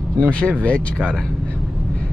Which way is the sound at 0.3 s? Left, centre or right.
Left.